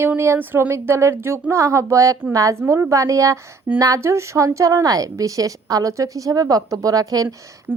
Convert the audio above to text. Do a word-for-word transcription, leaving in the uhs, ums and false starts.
Union শ্রমিক দলের যুগ্ম আহ্বায়ক নাজমুল বানিয়া নাজুর সঞ্চালনায় বিশেষ আলোচক হিসেবে বক্তব্য রাখেন।